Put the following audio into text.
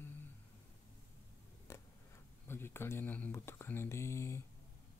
Bagi kalian yang membutuhkan ini.